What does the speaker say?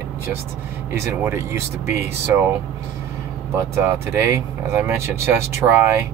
It just isn't what it used to be. So, but today, as I mentioned, chest, tri.